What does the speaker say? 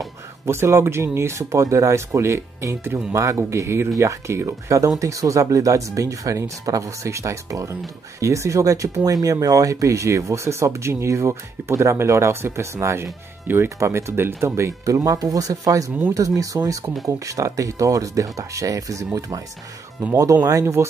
Você logo de início poderá escolher entre um mago, guerreiro e arqueiro. Cada um tem suas habilidades bem diferentes para você estar explorando. E esse jogo é tipo um MMORPG, você sobe de nível e poderá melhorar o seu personagem e o equipamento dele também. Pelo mapa você faz muitas missões como conquistar territórios, derrotar chefes e muito mais. No modo online você